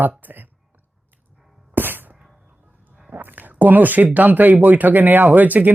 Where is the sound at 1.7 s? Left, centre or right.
Right.